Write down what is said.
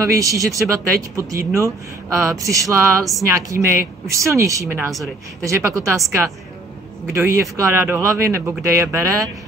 Že třeba teď po týdnu přišla s nějakými už silnějšími názory. Takže je pak otázka, kdo jí je vkládá do hlavy nebo kde je bere.